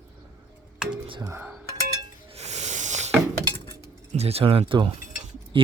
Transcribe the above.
자, 이제 저는 또.